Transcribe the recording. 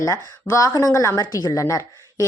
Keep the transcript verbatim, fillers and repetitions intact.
வாகனங்கள் அமர்த்தியுள்ளனர்.